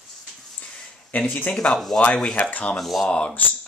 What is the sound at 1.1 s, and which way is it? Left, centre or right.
Speech, left.